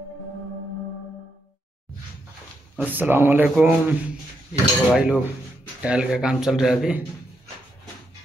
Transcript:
अस्सलाम वालेकुम। ये देखो भाई लोग, टाइल का काम चल रहा है अभी।